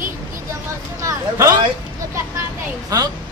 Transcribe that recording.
Huh? Look at my face. Huh?